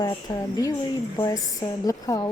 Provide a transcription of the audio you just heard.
Білий без блекаут.